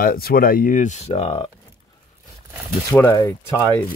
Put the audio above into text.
It's what I use. It's what I tie